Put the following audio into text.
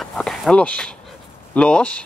Oké, en los. Los.